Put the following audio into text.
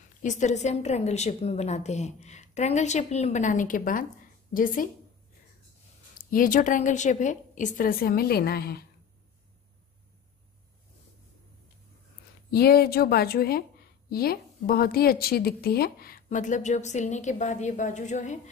इस तरह से हम ट्रायंगल शेप में बनाते हैं। ट्रायंगल शेप बनाने के बाद जैसे ये जो ट्रायंगल शेप है इस तरह से हमें लेना है। ये जो बाजू है ये बहुत ही अच्छी दिखती है, मतलब जब सिलने के बाद ये बाजू जो है।